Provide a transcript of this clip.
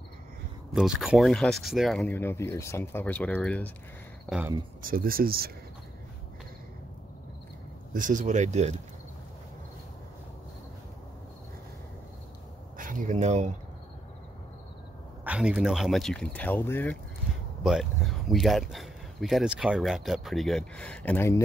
Those corn husks there, I don't even know if you, or sunflowers, whatever it is. So this is what I did. I don't even know how much you can tell there, but we got his car wrapped up pretty good. And I